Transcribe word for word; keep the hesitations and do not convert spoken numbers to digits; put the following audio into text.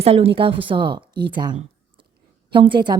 데살로니가 후서 이 장. 형제.